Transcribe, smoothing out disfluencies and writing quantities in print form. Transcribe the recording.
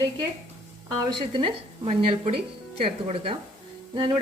ഇതിലേക്ക് ആവശ്യത്തിന് മഞ്ഞൾപ്പൊടി ചേർത്ത് കൊടുക്കാം. ഞാനിവിടെ